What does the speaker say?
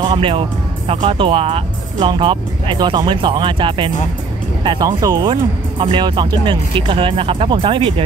ความเร็ว แล้วก็ตัวรองท็อปไอตัว 22,000อาจจะเป็น 820 ความเร็ว 2.1 กิกะเฮิรตซ์นะครับ ถ้าผมจำไม่ผิดเดี๋ยว